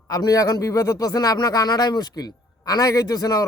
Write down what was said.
আপনি এখন বিপদত পাচ্ছেন, আপনাকে আনাটাই মুশকিল, আনাই গেইতেছে না।